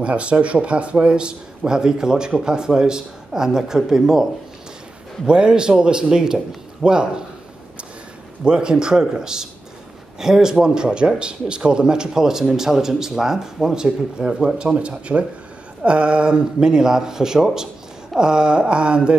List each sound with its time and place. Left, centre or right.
0.0 s speech: right; by 4.3 s centre
5.2 s speech: right
8.5 s speech: right